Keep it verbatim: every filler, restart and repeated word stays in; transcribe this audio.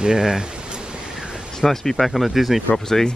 Yeah, it's nice to be back on a Disney property.